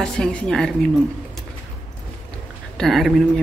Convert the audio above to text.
Tas yang isinya air minum. Dan air minumnya.